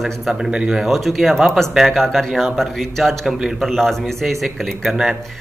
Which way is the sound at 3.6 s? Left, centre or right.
Centre.